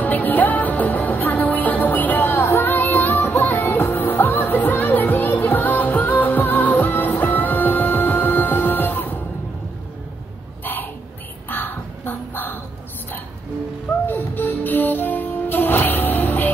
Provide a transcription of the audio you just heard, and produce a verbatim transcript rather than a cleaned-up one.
Baby, I'm a monster.